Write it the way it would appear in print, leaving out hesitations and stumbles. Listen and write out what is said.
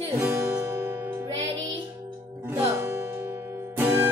2, ready, go.